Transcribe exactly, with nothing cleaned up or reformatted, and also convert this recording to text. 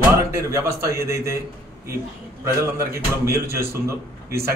Volunteer వ్యవస్థ ఏదైతే ఈ ప్రజలందరికీ కూడా మేలు చేస్తుందో ఈ.